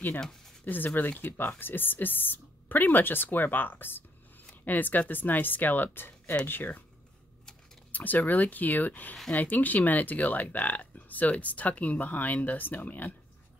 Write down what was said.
You know, this is a really cute box. It's pretty much a square box, and it's got this nice scalloped edge here. So really cute. And I think she meant it to go like that. So it's tucking behind the snowman.